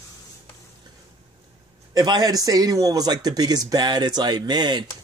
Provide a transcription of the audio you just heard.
If I had to say anyone was like the biggest bad, it's like, man,